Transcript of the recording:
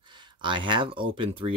I have opened 3